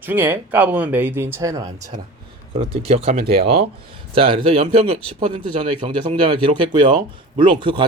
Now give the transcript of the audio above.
중에 까보면 Made in China 많잖아. 그렇게 기억하면 돼요. 자, 그래서 연평균 10% 전후의 경제 성장을 기록했고요. 물론 그